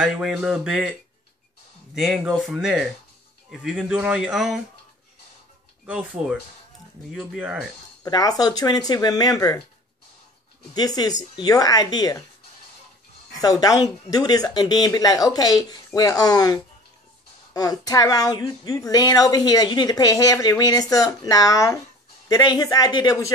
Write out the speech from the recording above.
Evaluate a little bit, then go from there. If you can do it on your own, go for it. You'll be all right. But also, Trinity, remember, this is your idea. So don't do this and then be like, okay, well, Tyrone, you laying over here. You need to pay half of the rent and stuff. No, that ain't his idea. That was